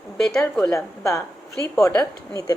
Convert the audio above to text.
Better কোলা বা free product নিতে।